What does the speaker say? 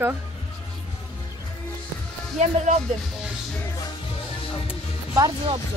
Jemy lody. Bardzo dobrze.